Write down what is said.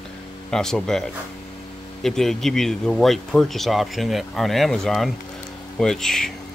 Not so bad. If they give you the right purchase option on Amazon, which